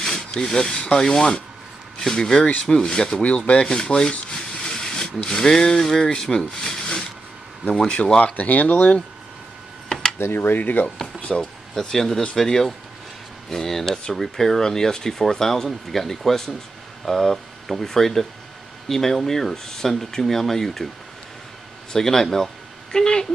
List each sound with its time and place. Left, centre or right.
0.2 s speech: left
3.2 s speech: left
3.6 s rub: centre
5.2 s speech: centre
8.4 s speech: left
10.1 s speech: left
11.1 s a sound: left
11.8 s speech: centre
21.9 s speech: centre
22.9 s speech: centre